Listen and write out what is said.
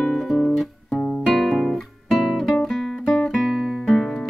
(no speech)